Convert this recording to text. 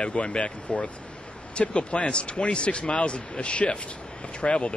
Going back and forth. Typical plants, 26 miles a shift of travel.